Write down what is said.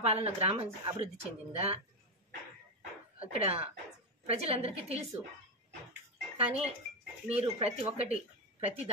పాలన గ్రామం అభివృద్ధి చెందిందా? ఇక్కడ ప్రజలందరికీ తెలుసు. కానీ మీరు ప్రతి ఒక్కటి ప్రతి.